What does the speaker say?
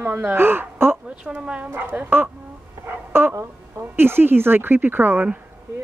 On the Oh. Which one am I on, the fifth? Oh. Oh. Oh. You see, he's like creepy crawling. He